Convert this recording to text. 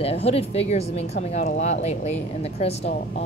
The hooded figures have been coming out a lot lately in the crystal.